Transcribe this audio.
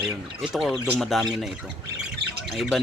Ayun, ito dumadami na ito. Ang iba.